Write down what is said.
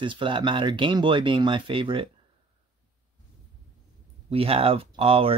For that matter, Game Boy being my favorite. We have our